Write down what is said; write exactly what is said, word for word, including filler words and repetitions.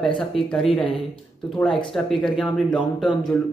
पैसा पे कर ही रहे हैं तो थोड़ा एक्स्ट्रा पे करके हम अपने लॉन्ग टर्म जो।